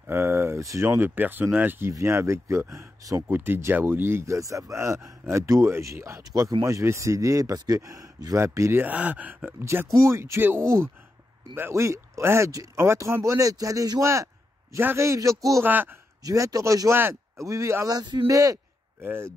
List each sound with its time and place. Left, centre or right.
0.0 s speech: right
0.8 s speech: right
1.9 s a man's voice: right
8.7 s speech: right
9.9 s speech: right
15.6 s speech: right
16.3 s a man's voice: right
17.8 s a man's voice: right
19.0 s speech: right